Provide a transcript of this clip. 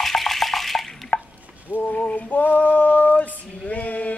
Bombo.